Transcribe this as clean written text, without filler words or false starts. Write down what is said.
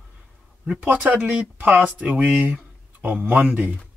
reportedly passed away on Monday.